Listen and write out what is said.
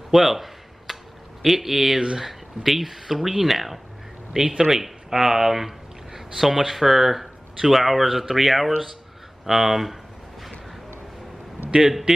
Well, it is day 3 now. Day 3. So much for 2 hours or 3 hours. Did